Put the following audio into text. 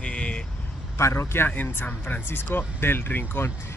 parroquia en San Francisco del Rincón.